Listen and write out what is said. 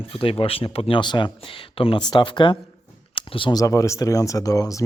Tutaj właśnie podniosę tą nadstawkę. Tu są zawory sterujące do